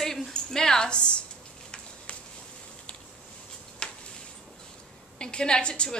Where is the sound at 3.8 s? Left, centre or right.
Left.